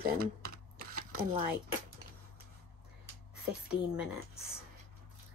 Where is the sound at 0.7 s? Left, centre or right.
Right.